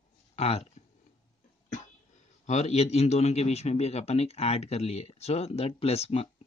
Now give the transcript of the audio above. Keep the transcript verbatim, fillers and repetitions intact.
R. और ये इन दोनों के बीच में भी एक अपन एक ऐड कर लिए, so that plus.